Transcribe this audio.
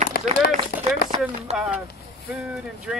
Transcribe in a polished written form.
So there's some food and drink.